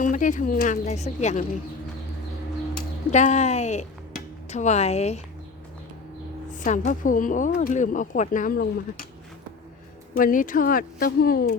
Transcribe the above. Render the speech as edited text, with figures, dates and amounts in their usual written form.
ไม่ได้ทำงานอะไรสักอย่างเลย ได้ ถวาย ศาลพระภูมิ โอ้ ลืมเอาขวดน้ำลงมา วันนี้ทอดเต้าหู้